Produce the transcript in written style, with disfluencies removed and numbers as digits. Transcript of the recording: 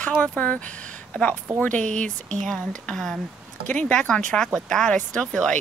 Power for about 4 days, and getting back on track with that. I still feel like